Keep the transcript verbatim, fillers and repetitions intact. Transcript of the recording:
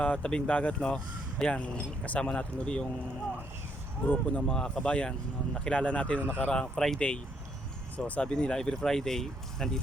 Tabing dagat, no. Ayan, kasama natin uli yung grupo ng mga kabayan, no, nakilala natin noong nakaraang Friday. So sabi nila every Friday nandito.